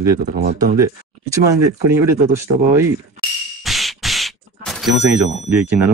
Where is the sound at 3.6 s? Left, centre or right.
Centre.